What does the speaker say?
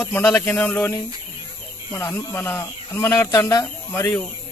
మండల కేంద్రంలోని మన హనుమనగర్ తండా మరియు